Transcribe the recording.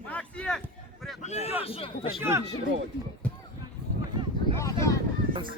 Макс есть! Вперед, Макс, идем! Идем!